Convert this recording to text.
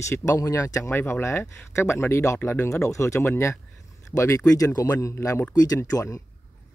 Xịt bông thôi nha, chẳng may vào lá. Các bạn mà đi đọt là đừng có đổ thừa cho mình nha. Bởi vì quy trình của mình là một quy trình chuẩn.